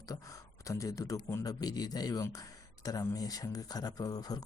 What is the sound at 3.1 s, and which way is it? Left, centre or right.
Speech, left.